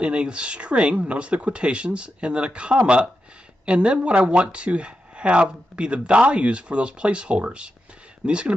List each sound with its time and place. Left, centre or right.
0.0 s speech: right